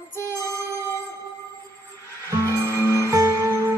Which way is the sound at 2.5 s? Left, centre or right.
Right.